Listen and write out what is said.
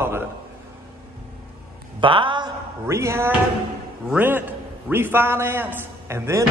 It. Buy, rehab, rent, refinance, and then